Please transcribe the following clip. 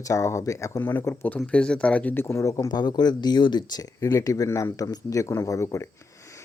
চাওয়া হবে। এখন মনে কর প্রথম ফেজে তারা যদি কোনো রকমভাবে করে দিয়েও দিচ্ছে রিলেটিভের নাম টাম যে কোনোভাবে করে।